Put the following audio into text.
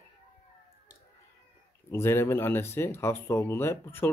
Zeynep'in annesi hasta olduğunda hep bu çorbayı.